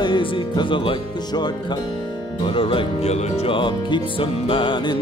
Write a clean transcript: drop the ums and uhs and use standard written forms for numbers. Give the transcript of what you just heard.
Lazy 'cause I like the shortcut, but a regular job keeps a man in.